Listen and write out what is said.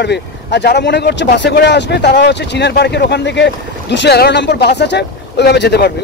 পারবে। আর যারা মনে করছে বাসে করে আসবে তারা হচ্ছে চিনার পার্কের ওখান থেকে 211 নম্বর বাস আছে, ওইভাবে যেতে পারবে।